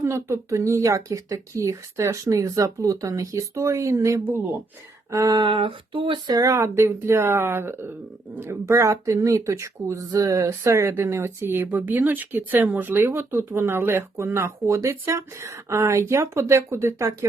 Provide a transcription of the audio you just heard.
Тобто ніяких таких страшних заплутаних історій не було. Хтось радив брати ниточку з середини оцієї бобіночки, це можливо, тут вона легко находиться. Я подекуди так і